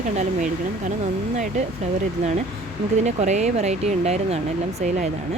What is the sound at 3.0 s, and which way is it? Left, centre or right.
Speech, right.